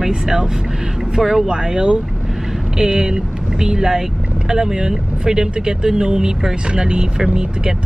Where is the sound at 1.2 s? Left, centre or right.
Centre.